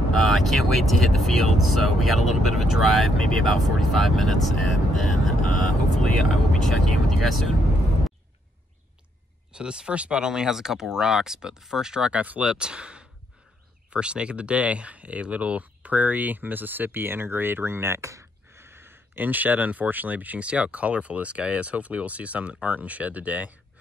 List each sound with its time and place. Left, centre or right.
0.1 s speech: centre
9.5 s speech: centre
12.1 s speech: right